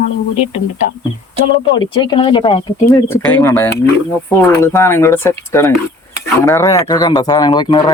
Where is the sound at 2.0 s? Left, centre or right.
Centre.